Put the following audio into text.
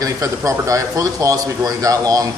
Getting fed the proper diet for the claws to be growing that long.